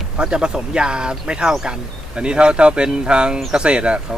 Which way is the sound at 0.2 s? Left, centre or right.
Right.